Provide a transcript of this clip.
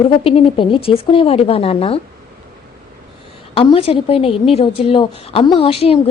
పూర్వపిన్నిని పెళ్లి చేసుకునేవాడివా నాన్న? అమ్మ చనిపోయిన ఎన్ని రోజుల్లో అమ్మ ఆశయం.